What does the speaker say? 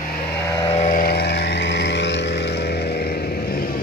(no speech)